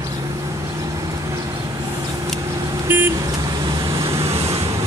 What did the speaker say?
(no speech)